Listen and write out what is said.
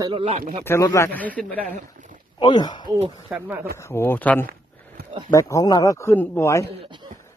ช้รถลากนะครับ ใช้รถลาก ไม่ขึ้นมาได้ครับ โอ้ย โอ้ชันมากครับ โอ้ชัน แบกของหนักก็ขึ้นบ่ไหว